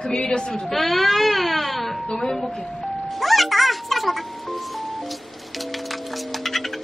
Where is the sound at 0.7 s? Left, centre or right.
Centre.